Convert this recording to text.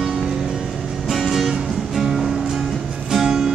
(no speech)